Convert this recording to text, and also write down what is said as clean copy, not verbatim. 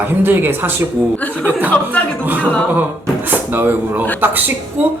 힘들게 사시고 집에 딱 갑자기 눈물 나. 나 왜 울어? 딱 씻고.